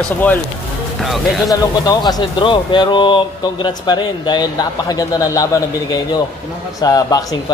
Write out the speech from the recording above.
First of all, medyo nalungkot ako kasi draw, pero congrats pa rin dahil napakaganda ng laban na binigay nyo sa boxing.